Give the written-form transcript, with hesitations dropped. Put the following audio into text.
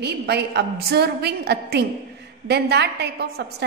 By observing a thing, then that type of